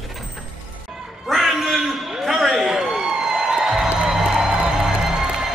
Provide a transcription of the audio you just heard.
Brandon Curry.